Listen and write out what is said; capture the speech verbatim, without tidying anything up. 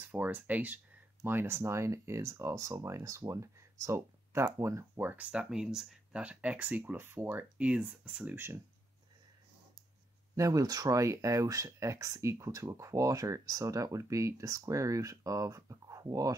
Four is eight, minus nine is also minus one. So that one works. That means that x equal to four is a solution. Now we'll try out x equal to a quarter. So that would be the square root of a quarter.